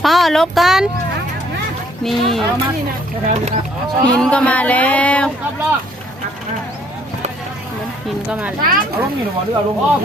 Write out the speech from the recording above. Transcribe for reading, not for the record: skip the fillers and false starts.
พ่อลบกัน นี่ หินก็มาแล้ว หินก็มาแล้ว เอาลงนี่หรือเปล่าหรือเอาลง